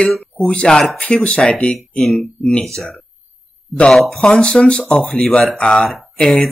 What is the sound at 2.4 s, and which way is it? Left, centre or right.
Speech, centre.